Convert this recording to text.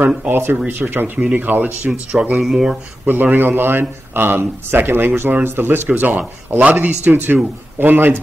Also research on community college students struggling more with learning online, second language learners, the list goes on. A lot of these students who online's